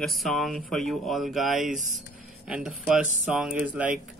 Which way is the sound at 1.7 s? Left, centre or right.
Right.